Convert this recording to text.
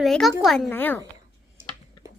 왜 갖고 왔나요?